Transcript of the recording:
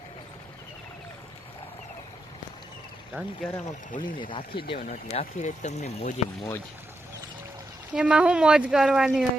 ત્રણ ક્યારામાં ખોલીને રાખી દેવાનો, એટલે આખી રાત તમને મોજે મોજ. એમાં હું મોજ કરવાની હોય?